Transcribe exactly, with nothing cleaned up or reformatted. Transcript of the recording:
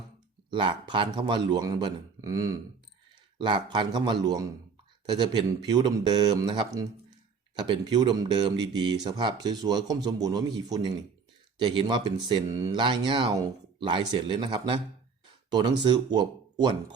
หลากผ่านคำว่าหลวงเบิ่นอืม หลากผ่านคำว่าหลวง ถ้าจะเป็นผิวเดิมๆนะครับ ถ้าเป็นผิวเดิมๆดีๆ สภาพสวยๆคมสมบูรณ์ว่ามีขี้ฝุ่นอย่างนี้ จะเห็นว่าเป็นเส้นลายเงาหลายเส้นเลยนะครับนะ ตัวหนังสืออวบอ้วน